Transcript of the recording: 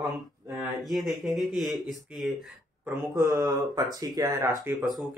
हम ये देखेंगे कि इसकी प्रमुख पक्षी क्या है, राष्ट्रीय पशु।